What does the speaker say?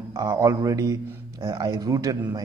Already I rooted my